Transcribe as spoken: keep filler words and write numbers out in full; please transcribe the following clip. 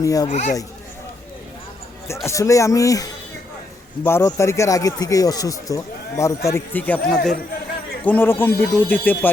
বোঝাই। আসলে আমি বারো তারিখের আগে থেকেই অসুস্থ। বারো তারিখ থেকে আপনাদের কোনো রকম ভিডিও দিতে পারি।